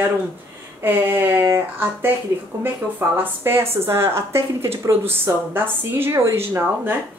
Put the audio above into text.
A técnica, como é que eu falo? As peças, a técnica de produção da Singer original, né?